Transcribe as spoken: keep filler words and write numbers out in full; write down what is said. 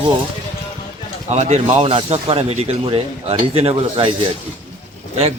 আমাদের মাওনা চকপাড়া মেডিকেল মোড়ে রিজনেবল প্রাইসে আর কি। এক।